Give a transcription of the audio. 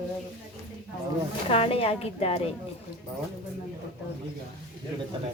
ಕಾಣೆಯಾಗಿದ್ದಾರೆ.